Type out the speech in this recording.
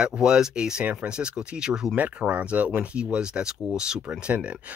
Was a San Francisco teacher who met Carranza when he was that school's superintendent.